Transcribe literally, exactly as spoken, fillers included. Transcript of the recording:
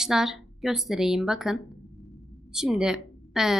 Göstereyim bakın. Şimdi e,